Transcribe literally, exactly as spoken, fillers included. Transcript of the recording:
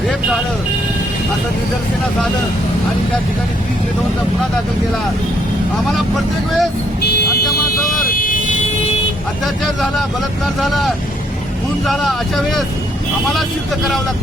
Rape झालं असं निदर्शनास आलं आणि त्या ठिकाणी तीनशे दोनचा गुन्हा दाखल केला. आम्हाला प्रत्येक वेळेस आमच्या माणसावर अत्याचार झाला, बलात्कार झाला, खून झाला, अशा वेळेस आम्हाला सिद्ध करावं लागतं.